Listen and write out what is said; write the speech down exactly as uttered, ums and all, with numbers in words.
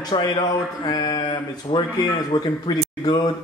Try it out. Um, it's working. It's working pretty good.